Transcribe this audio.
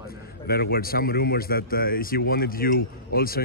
There were some rumors that he wanted you also.